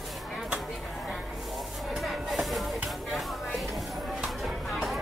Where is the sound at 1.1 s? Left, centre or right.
Centre.